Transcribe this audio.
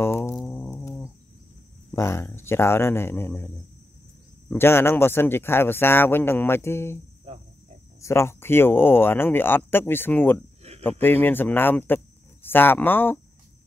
អូបាទច្រើនណាស់នេះនេះអញ្ចឹងអាហ្នឹងបើសិនជាខែវស្សាវិញនឹងមិនទេស្រស់ខៀវអូអាហ្នឹងវាអត់ទឹកវាស្ងួតដល់ពេលមានសំណើមទឹកសាបមក។